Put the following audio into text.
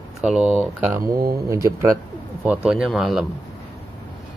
Kalau kamu ngejepret fotonya malam.